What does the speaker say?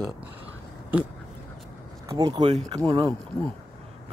Come on, Queen. Come on now. Come on.